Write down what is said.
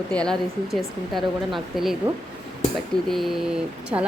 ఎలా రిసీవ్ చేసుకుంటారో కూడా నాకు తెలియదు. బట్ ఇది చాలా.